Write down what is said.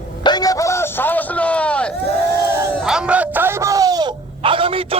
ভেঙে ফেলা সহজ নয়। আমরা চাইবো আগামী।